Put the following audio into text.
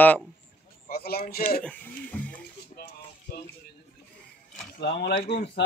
আসসালামু আলাইকুম।